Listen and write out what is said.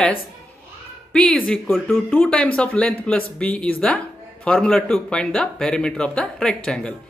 As P is equal to 2 times of length plus B is the formula to find the perimeter of the rectangle.